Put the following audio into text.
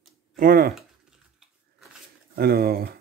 Voilà. Alors,